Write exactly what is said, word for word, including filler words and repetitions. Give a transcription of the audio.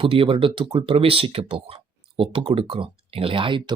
புதிய வருடத்துக்குள் பிரவேசிக்க போகிறோம். ஒப்பு கொடுக்கிறோம். எங்களை ஆயத்த.